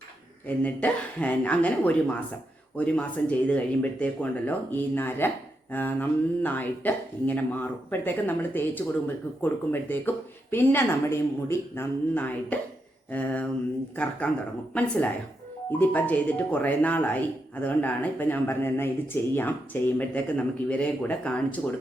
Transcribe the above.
എന്നിട്ട് അങ്ങനെ ഒരു മാസം ചെയ്ത് കഴിയുമ്പോഴത്തേക്കുണ്ടല്ലോ ഈ നര നന്നായിട്ട് ഇങ്ങനെ മാറും. അപ്പോഴത്തേക്കും നമ്മൾ തേച്ച് കൊടുക്കുമ്പോഴത്തേക്കും പിന്നെ നമ്മുടെ ഈ മുടി നന്നായിട്ട് കറക്കാൻ തുടങ്ങും. മനസ്സിലായോ? ഇതിപ്പം ചെയ്തിട്ട് കുറേ നാളായി. അതുകൊണ്ടാണ് ഇപ്പം ഞാൻ പറഞ്ഞത് എന്നാൽ ഇത് ചെയ്യാം. ചെയ്യുമ്പോഴത്തേക്ക് നമുക്ക് ഇവരെയും കൂടെ കാണിച്ചു കൊടുക്കാം.